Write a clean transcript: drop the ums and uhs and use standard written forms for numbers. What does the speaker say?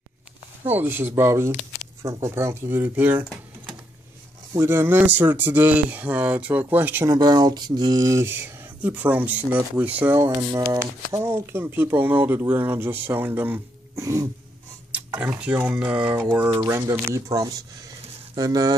Hello, this is Bobby from Kopal TV Repair with an answer today to a question about the EPROMs that we sell and how can people know that we're not just selling them empty on or random EPROMs. And